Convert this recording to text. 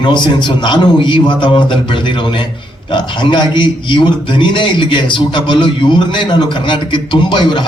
Innocence. ನಾನು ಈ ವಾತಾವರಣದಲ್ಲಿ ಬೆಳೆದಿರೋನೆ. ಹಂಗಾಗಿ ಇವ್ರ ದನಿನೇ ಇಲ್ಲಿಗೆ ಸೂಟಬಲ್. ಇವ್ರನ್ನೇ ನಾನು ಕರ್ನಾಟಕಕ್ಕೆ ತುಂಬಾ ಇವರ.